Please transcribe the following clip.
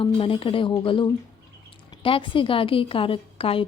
ಮನೆ ಕಡೆ ಹೋಗಲು ಟ್ಯಾಕ್ಸಿಗಾಗಿ.